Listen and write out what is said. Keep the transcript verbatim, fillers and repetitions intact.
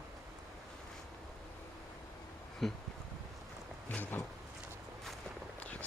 Hm. No.